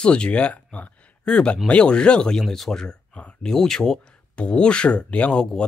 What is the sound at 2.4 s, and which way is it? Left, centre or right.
Speech, centre.